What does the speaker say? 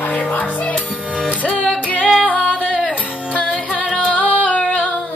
Together, I had our own.